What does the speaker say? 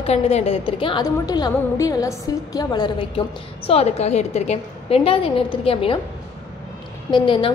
அதுக்காண்டி தான் எடுத்திருக்கேன். அது மட்டும் இல்லாமல் முடி நல்லா சில்கியாக வளர வைக்கும். ஸோ அதுக்காக எடுத்திருக்கேன். ரெண்டாவது என்ன எடுத்திருக்கேன் அப்படின்னா வெந்தயம் தான்.